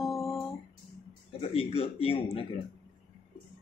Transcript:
那个鹦哥鹦鹉那个。